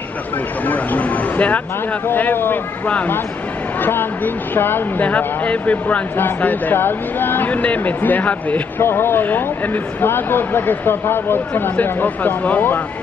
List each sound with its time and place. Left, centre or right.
0.7 s speech: left
3.8 s speech: left
8.8 s speech: left